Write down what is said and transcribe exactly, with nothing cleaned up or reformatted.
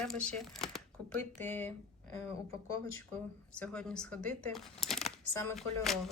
Треба ще купити упаковочку, сьогодні сходити, саме кольорову.